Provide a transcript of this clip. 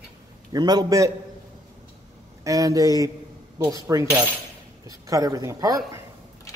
Your metal bit and a little spring tab. Just cut everything apart.